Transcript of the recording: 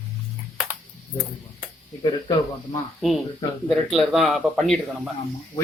இப்போ red colour பார்த்தோமா? இந்த ரெட் கலர் தான் இப்போ பண்ணிட்டு இருக்கோம் நம்ம. ஆமாம்.